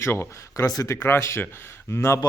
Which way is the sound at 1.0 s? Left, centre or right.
Left.